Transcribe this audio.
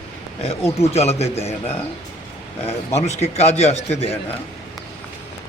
Auto চালাতে দেয় না, মানুষকে কাজে আসতে দেয় না।